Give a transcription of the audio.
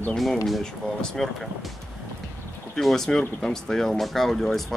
Давно у меня еще была восьмерка. Купил восьмерку, там стоял Mac Audio Ice.